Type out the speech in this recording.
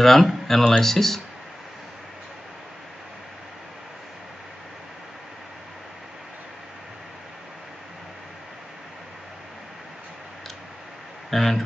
Run analysis. And